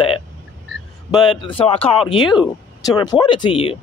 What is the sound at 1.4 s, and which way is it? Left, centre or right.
Speech, left.